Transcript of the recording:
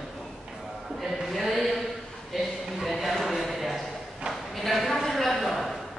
El primero de ellos es diferenciarlo mediante EAS. Mientras que una célula tumoral